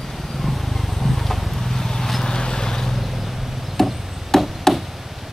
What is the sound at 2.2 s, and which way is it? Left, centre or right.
Vehicle, left.